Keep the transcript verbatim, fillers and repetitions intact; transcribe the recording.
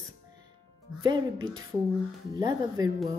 Very beautiful, lather very well.